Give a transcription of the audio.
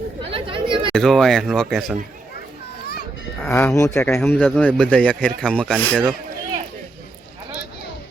જો અહીંયા લોકેશન. હા, શું છે કાંઈ સમજાતું નથી, બધા એક સરખા મકાન છે. તો.